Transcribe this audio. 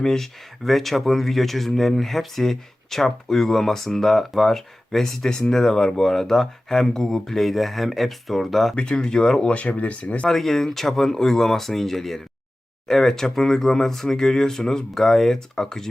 Ve Çap'ın video çözümlerinin hepsi Çap uygulamasında var ve sitesinde de var bu arada. Hem Google Play'de hem App Store'da bütün videolara ulaşabilirsiniz. Hadi gelin Çap'ın uygulamasını inceleyelim. Evet, Çap'ın uygulamasını görüyorsunuz. Gayet akıcı.